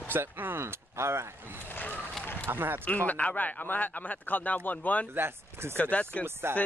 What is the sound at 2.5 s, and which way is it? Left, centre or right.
Speech, right.